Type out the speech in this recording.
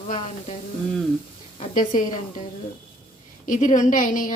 అంటారు, అర్ధ సేరు అంటారు. ఇది రెండు అయినాయి.